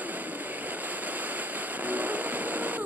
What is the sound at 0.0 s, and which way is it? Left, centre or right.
Vehicle, right.